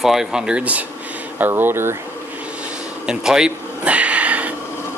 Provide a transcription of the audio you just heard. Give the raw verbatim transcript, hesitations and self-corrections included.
five hundreds, our rotor and pipe.